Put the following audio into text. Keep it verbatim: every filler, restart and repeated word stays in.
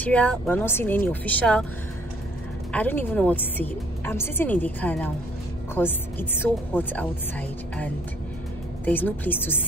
We're not seeing any official. I don't even know what to say. I'm sitting in the car now because it's so hot outside and there's no place to sit.